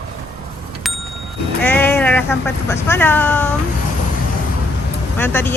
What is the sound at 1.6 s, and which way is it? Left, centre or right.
Vehicle, centre.